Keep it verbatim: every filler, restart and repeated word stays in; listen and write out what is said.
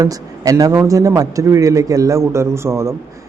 Friends, N R നോളജിന്റെ മറ്റൊരു വീഡിയോയിലേക്ക് എല്ലാ കൂട്ടുകാർക്കും സ്വാഗതം.